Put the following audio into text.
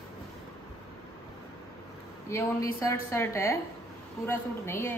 ये only shirt shirt है, पूरा सूट नहीं है।